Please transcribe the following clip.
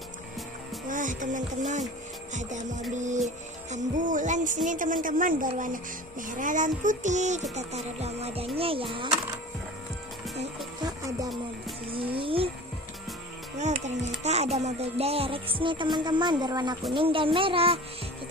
Wah teman-teman, ada mobil ambulans ini teman-teman, berwarna merah dan putih. Kita taruh dalam wadahnya ya. Dan itu ada mobil. Wow, ternyata ada mobil derek nih teman-teman, berwarna kuning dan merah. Kita